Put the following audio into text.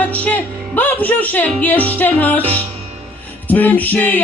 Się, bo brzuszek jeszcze masz. W twym.